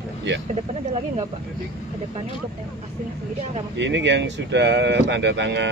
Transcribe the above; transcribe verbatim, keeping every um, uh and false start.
Ya. Kedepannya ada lagi nggak, Pak? Kedepannya untuk yang asing sendiri apa? Ini yang sudah tanda tangan.